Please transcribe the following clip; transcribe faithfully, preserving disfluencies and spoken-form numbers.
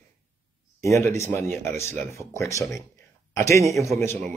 Inyanta this man arrest la for questioning. Ateni information.